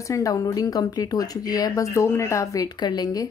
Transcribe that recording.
Downloading complete हो चुकी है, बस 2 मिनट आप वेट कर लेंगे।